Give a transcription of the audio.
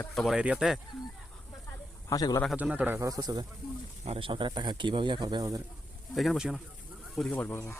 এত বড় এরিয়াতে হাঁস এগুলো রাখার জন্য এত টাকা খরচ করছে যে। আরে সরকারের টাকা কীভাবে ইয়ে করবে ওদের। এখানে বসিও না, ওইদিকে বসবো।